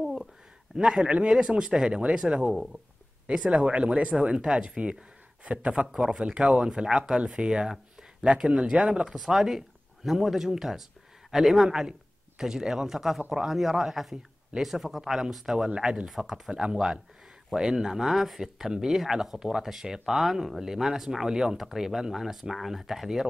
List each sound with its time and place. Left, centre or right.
0.0 s a sound: centre
0.7 s speech: centre
2.5 s a man's voice: centre
3.3 s speech: right
9.1 s a man's voice: centre
15.7 s speech: centre
16.1 s speech: centre